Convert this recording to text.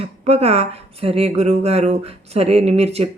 చెప్పగా, సరే గురువుగారు, సరే మీరు.